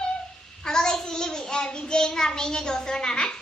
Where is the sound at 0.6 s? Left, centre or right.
Centre.